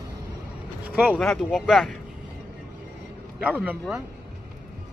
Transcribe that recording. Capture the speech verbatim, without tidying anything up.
It's closed. I have to walk back. Y'all remember, right?